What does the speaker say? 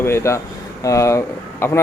এটা আপনার।